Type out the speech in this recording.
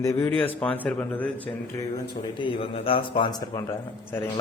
இந்த video sponsor பண்ணுறது ஜென்ரிவ்னு சொல்லிட்டு இவங்க தான் ஸ்பான்சர் பண்ணுறாங்க, சரிங்களா?